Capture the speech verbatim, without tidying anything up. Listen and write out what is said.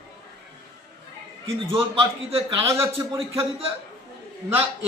কিন্তু জোরপাটকিতে কারা যাচ্ছে পরীক্ষা দিতে না?